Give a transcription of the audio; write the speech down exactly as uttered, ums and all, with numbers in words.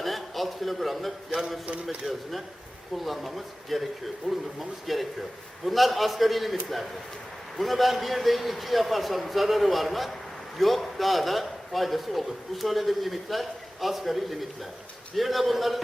Altı kilogramlık yangın söndürme cihazını kullanmamız gerekiyor, bulundurmamız gerekiyor. Bunlar asgari limitlerdir. Bunu ben bir değil iki yaparsam zararı var mı? Yok, daha da faydası olur. Bu söylediğim limitler asgari limitler. Bir de bunların